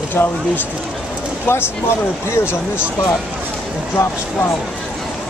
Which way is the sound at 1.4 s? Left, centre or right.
Left.